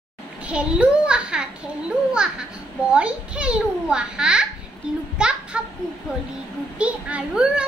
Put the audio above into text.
খেলো আহা, খেলো আহা, বল খেলো আহা, লুকা ভাকু, খলি গুটি আৰু।